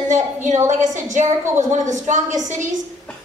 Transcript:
And that, you know, like I said, Jericho was one of the strongest cities.